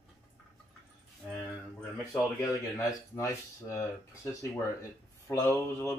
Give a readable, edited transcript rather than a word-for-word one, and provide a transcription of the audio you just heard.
And we're going to mix it all together, get a nice consistency where it flows a little